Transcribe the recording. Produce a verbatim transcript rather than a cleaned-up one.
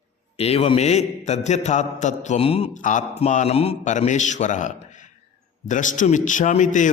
ఏవమే తద్యథాతత్వం ఆత్మానం పరమేశ్వర ద్రష్టుమిచ్ఛామి తే.